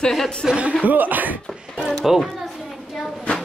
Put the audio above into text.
Oh.